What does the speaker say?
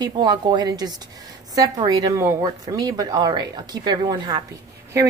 People, I'll go ahead and just separate them. More work for me, but all right, I'll keep everyone happy. Here we